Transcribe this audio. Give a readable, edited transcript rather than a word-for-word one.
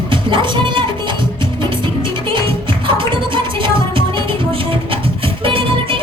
লাল sari লালটি lipstick টিপটি, হাবুডুবু খাচ্ছে সবার মনের ইমোশন। বেড়ে গেল।